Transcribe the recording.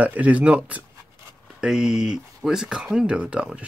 It is not a... Well, it's a kind of a Dark Magician.